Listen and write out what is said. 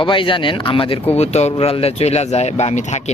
সবাই জানেন আমাদের কবুতর উড়াল দিয়ে চলে যায় বা আমি থাকি।